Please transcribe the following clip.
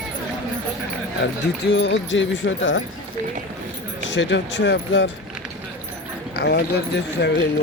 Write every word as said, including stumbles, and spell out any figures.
আর দ্বিতীয় যে বিষয়টা সেটা হচ্ছে আপনার আমাদের যে ফ্যামিলি।